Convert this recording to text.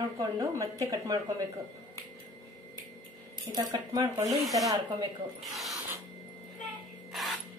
ನೋಡಿಕೊಂಡು ಮತ್ತೆ ಕಟ್ ಮಾಡ್ಕೊಬೇಕು. ಈ ಥರ ಕಟ್ ಮಾಡಿಕೊಂಡು ಈ ಥರ ಹರ್ಕೊಬೇಕು.